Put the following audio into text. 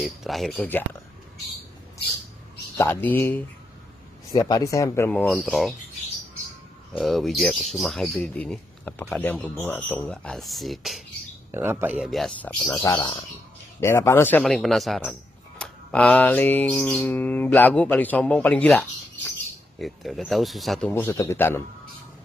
Terakhir kerja. Tadi setiap hari saya hampir mengontrol Wijaya Kusuma Hybrid ini, apakah ada yang berbunga atau enggak. Asik. Kenapa ya? Biasa, penasaran. Daerah panas kan paling penasaran, paling belagu, paling sombong, paling gila. Gitu. Udah tahu susah tumbuh tetap ditanam.